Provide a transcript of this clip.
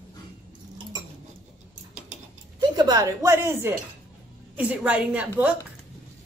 Think about it. What is it? Is it writing that book?